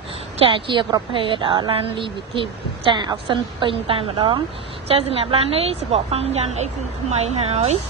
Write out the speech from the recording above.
ចាជាប្រភេទឡាន Limited ចា option ពេញតែម្ដង។ ចាសម្រាប់ឡាននេះសបកកង់យ៉ាន់អីគឺថ្មីហើយ។